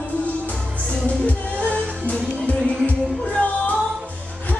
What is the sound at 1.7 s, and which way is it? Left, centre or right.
Music, left.